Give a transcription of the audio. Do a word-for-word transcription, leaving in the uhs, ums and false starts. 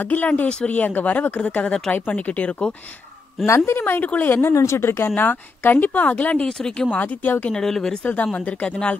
அகிலாண்டேஸ்வரியை அங்க வர வைக்கிறதுக்காக தான் ட்ரை பண்ணிக்கிட்டு இருக்கோம். நந்தினி மைண்டுக்குள்ள என்ன நினைச்சிட்டு இருக்கேன்னா, கண்டிப்பா அகிலாண்டேஸ்வரிக்கும் ஆதித்யாவுக்கும் நடுவில் விரிசல் தான் வந்திருக்கு, அதனால.